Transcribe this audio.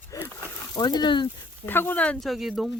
언니는 타고난 저기 농.